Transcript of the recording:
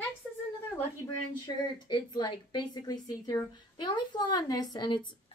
Next is another Lucky Brand shirt. It's like basically see-through. The only flaw on this, and it's